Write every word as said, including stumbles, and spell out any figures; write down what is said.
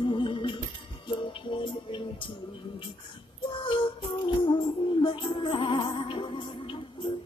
Broken into one.